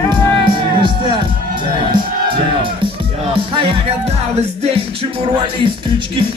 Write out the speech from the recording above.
Ну что? А я гадал весь день, к чему рвались крючки.